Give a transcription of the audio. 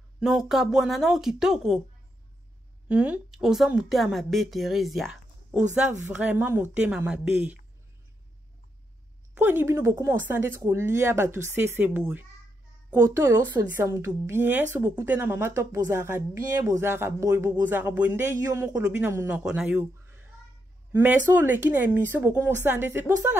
Na okabwana na yo kitoko. Oza motema mabe Theresia, oza vraiment motema mabe. Mpo ani bino bokoma osala ndeti kolia bato sese boye? Kote oyo osolisa motu bien, so bokutani na mama Top, bozalaka bien, bozalaka boye, bozalaka boye, nde yo moko olobi na monoko na yo. Mais so oleki na émission, bokoma osala ndeti bosala.